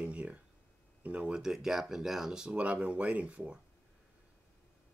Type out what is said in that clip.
Here, you know, with it gapping down. This is what I've been waiting for.